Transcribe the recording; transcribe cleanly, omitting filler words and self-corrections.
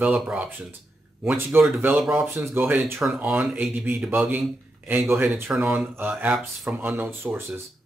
Developer options. Once you go to developer options, go ahead and turn on ADB debugging and go ahead and turn on apps from unknown sources.